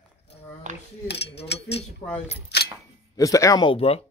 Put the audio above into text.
Oh, shit. Go to Fisher Price. It's the ammo, bro.